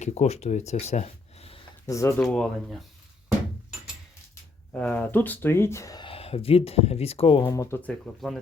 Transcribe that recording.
Коштує це все задоволення. Тут стоїть від військового мотоцикла.